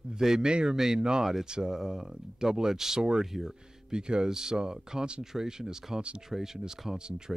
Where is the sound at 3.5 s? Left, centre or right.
Right.